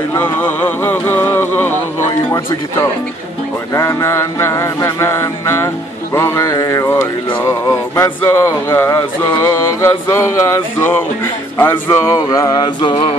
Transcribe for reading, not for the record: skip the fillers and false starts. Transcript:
He wants a guitar. Oh na na na na na na. Bore oilo mazor azor azor azor azor azor.